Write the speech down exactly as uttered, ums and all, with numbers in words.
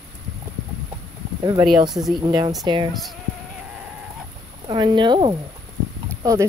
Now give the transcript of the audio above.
Everybody else is eating downstairs. I know. Oh, there's